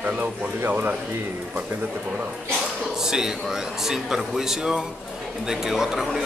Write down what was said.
La UPOLIG ahora aquí partiendo de este posgrado. Sí, sin perjuicio de que otras universidades.